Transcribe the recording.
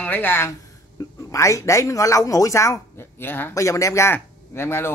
Lấy ra ăn. Bậy, để nó ngồi lâu nguội sao? Vậy hả? Bây giờ mình đem ra. Đem ra luôn.